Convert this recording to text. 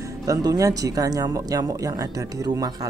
Tentunya jika nyamuk-nyamuk yang ada di rumah